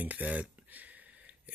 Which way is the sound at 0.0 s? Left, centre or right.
Right.